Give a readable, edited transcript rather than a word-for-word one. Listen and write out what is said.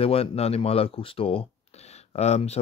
There weren't none in my local store. So